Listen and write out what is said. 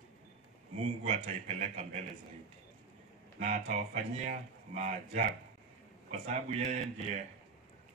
Mungu ataipeleka mbele zaidi na atawafanyia maajabu, kwa sababu yeye ndiye.